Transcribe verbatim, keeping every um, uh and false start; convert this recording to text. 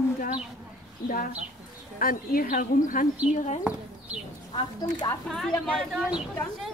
Da, da an ihr herumhantieren. Achtung, darf ich Sie einmal Ihren ganz